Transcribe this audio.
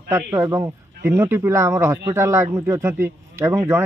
ରକ୍ତାକ୍ତ ଏବଂ 3ଟି ପିଲା ଆମର ହସ୍ପିଟାଲ ଆଡ଼ମିଟ୍ ଅଛନ୍ତି ଏବଂ ଜଣେ।